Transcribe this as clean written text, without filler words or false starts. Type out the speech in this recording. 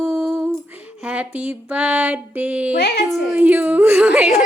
Happy birthday to you.